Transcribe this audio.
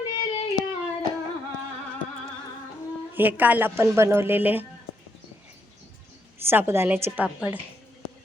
हे काल आपण बनवलेले साबुदाण्याचे पापड.